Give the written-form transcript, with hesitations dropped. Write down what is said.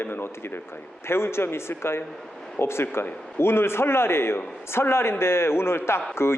되면 어떻게 될까요? 배울 점이 있을까요? 없을까요? 오늘 설날이에요. 설날인데 오늘 딱 그